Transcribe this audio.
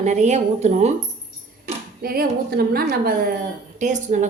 நிறைய ஊற்றணும். நிறைய ஊற்றுனோம்னா நம்ம டேஸ்ட் நல்லா.